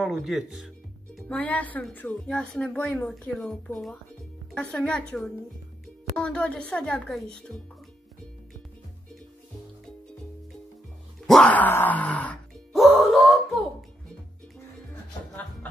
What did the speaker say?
Malu djecu. Ma ja sam čuo, ja se ne bojim od ti lopova. Ja sam jači od njih. On dođe sad, ja bi ga istuko. O, lopov!